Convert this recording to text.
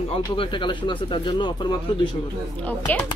অল্প কয়েকটা কালেকশন আছে, তার জন্য অফার মাত্র 200 করে। ওকে।